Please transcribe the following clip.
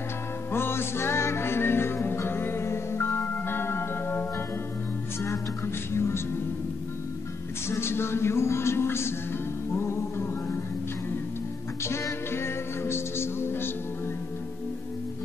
Oh, it's likely to lose it. It's apt to confuse me. It's such an unusual sight. Oh, I can't get used to something so right.